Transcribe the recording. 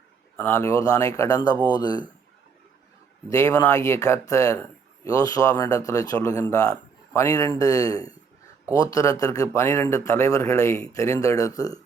ஆனால் யோர்தானை கடந்தபோது தேவனாகிய கர்த்தர் யோசுவாவினிடத்தில் சொல்லுகின்றார், 12 கோத்திரத்திற்கு 12 தலைவர்களை தெரிந்தெடுத்து.